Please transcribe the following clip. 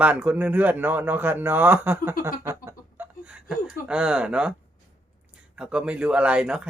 านคนเฮือนๆเนาะเนาะค่ะเนาะ เออเนาะ เขาก็ไม่รู้อะไรเนาะ